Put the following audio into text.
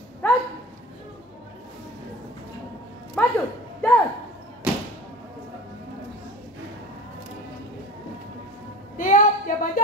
Gerak. Maju, jalan. Tiap, tiap aja.